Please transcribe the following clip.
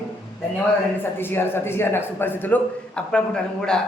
ధన్యవాదాలండి సతీష్ గారు. సతీష్ గారు నాకు సుపరిచితులు. అప్పుడప్పుడు నన్ను కూడా.